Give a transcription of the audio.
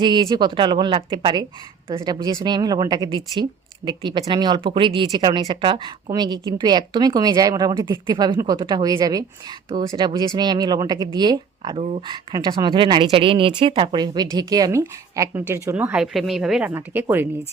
গিয়েছি কতটা লবণ লাগতে পারে, তো সেটা বুঝে শুনে আমি লবণটাকে দিচ্ছি। দেখতেই পাচ্ছেন আমি অল্প করেই দিয়েছি, কারণ এই শাকটা কমে গিয়ে কিন্তু একদমই কমে যায়, মোটামুটি দেখতে পাবেন কতটা হয়ে যাবে। তো সেটা বুঝে শুনেই আমি লবণটাকে দিয়ে আরও খানিকটা সময় ধরে নাড়িয়ে চাড়িয়ে নিয়েছি। তারপরে এভাবে ঢেকে আমি 1 মিনিটের জন্য হাই ফ্লেমে এইভাবে রান্নাটিকে করে নিয়েছি।